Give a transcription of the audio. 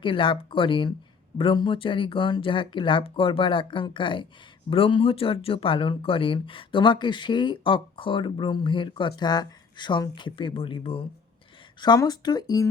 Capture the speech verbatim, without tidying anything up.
লাভ করেন, ব্রহ্মচারীগণ যাহাকে লাভ করবার আকাঙ্ক্ষায় ব্রহ্মচর্য পালন করেন, তোমাকে সেই অক্ষর ব্রহ্মের কথা সংক্ষেপে বলিব। সমস্ত।